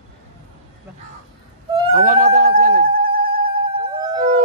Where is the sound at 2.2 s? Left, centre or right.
Right.